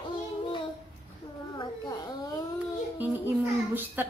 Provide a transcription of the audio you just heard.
Ini. Ini imun booster.